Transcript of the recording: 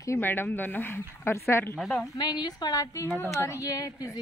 कि मैडम दोनों और सर। मैडम मैं इंग्लिश पढ़ाती हूँ और ये फिजिक्स।